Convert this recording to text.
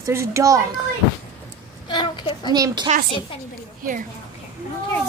There's a dog. I don't care. Named Cassie. If anybody Here. I don't care. I don't care.